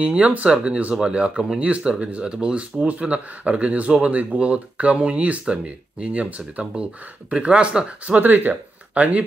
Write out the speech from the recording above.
Немцы организовали, а коммунисты организовали. Это был искусственно организованный голод коммунистами, не немцами. Там был прекрасно. Смотрите, они